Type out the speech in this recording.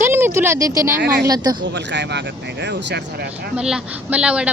चल, मी तुला देते, नाही मागलं तर. कोमल काय मागत नाही ग, हुशार झाला आता. मला वडा.